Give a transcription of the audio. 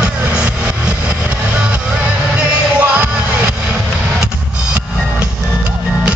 Never-ending why.